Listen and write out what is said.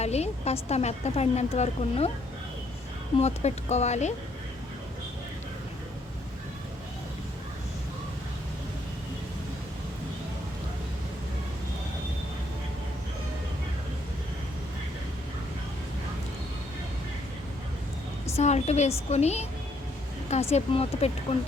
కాస్త మెత్తపడినంత వరకు మూత పెట్టుకోవాలి. సాల్ట్ వేసుకొని కాసేపు మూత పెట్టుకుంటే.